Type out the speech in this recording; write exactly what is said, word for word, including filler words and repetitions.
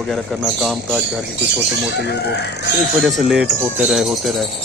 वगैरह करना, काम काज घर के कुछ छोटे मोटे ये वो, तो इस वजह से लेट होते रहे होते रहे।